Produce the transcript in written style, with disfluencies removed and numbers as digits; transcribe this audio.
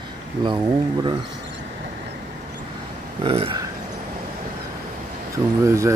La umbră. Cum vezi.